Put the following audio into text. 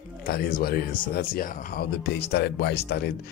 That is what it is. So that's, yeah, how the page started, why it started.